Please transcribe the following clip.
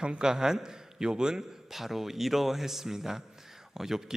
평가한 욥은 바로 이러했습니다. 욥기.